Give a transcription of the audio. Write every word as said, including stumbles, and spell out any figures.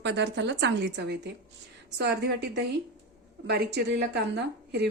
पदार्थाला चांगली चव येते. सो अर्धी वाटी दही, बारीक चिरलेला कांदा, हिरवी.